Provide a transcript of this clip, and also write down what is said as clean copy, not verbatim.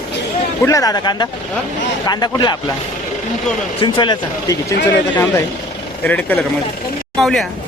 कुठला दादा कांदा? कांदा कुठला आपला? चिंचोल्याचा. ठीक आहे, चिंचोल्याचा कांदा आहे रेड कलरमध्ये. माऊल्या.